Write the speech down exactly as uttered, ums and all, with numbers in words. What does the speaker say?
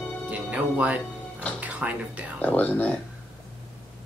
You know what? I'm kind of down. That wasn't it.